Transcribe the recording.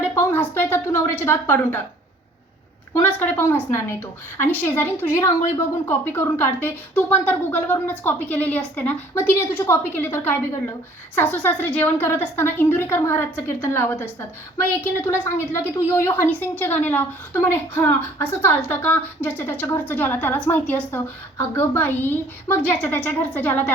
पाहून हसतोय तर तू नवऱ्याचे दात पाडून टाक. कुणाचकडे पाहून हसणार नाही तो. आणि शेजारीन तुझी रांगोळी बघून कॉपी करून काढते, तू पण तर गुगलवरूनच कॉपी केलेली असते ना, मग तिने तुझी कॉपी केली तर काय बिघडलं? सासू सासरे जेवण करत असताना इंदुरीकर महाराजचं कीर्तन लावत असतात. मग एकीने तुला सांगितलं की तू यो यो हनी सिंगचे गाणे लाव, तू म्हणे हां असं चालतं का, ज्याच्या त्याच्या घरचं ज्याला त्यालाच माहिती असतं. अगं बाई, मग ज्याच्या त्याच्या घरचं ज्याला.